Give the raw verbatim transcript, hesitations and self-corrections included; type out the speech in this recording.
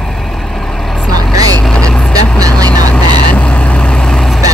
It's not great, but it's definitely not bad. It's better.